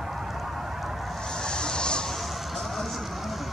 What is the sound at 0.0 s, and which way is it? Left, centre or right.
Fowl, centre.